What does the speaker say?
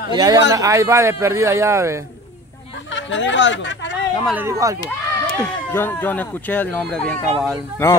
Y ahí va de perdida llave. Le digo algo. Nada más le digo algo. Yo no escuché el nombre bien cabal. No.